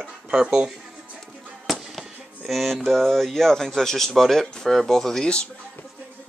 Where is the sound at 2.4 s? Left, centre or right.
Centre.